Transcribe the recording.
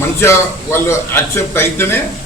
మంచిగా వాళ్ళు యాక్సెప్ట్ అయితేనే.